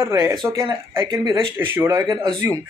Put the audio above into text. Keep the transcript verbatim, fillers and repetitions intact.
रहे हैं, so can I can be rest assured, I can assume.